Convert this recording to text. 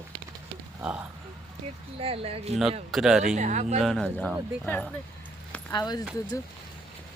હા. કેટલા લાગે. નકરા રીંગણ જ આમ. દેખાડો ને. આ બાજુ તો જો.